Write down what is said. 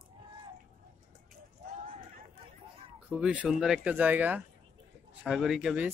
খুবই সুন্দর একটা জায়গা সাগরিকা বিচ।